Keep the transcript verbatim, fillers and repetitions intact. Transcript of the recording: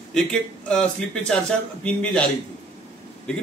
एक एक स्लिप पे चार चार पिन भी जा रही थी। लेकिन।